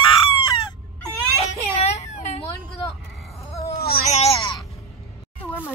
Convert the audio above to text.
ᱢᱚᱱ ᱠᱚᱫᱚ᱾